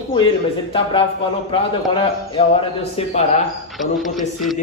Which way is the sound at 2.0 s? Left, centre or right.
Centre.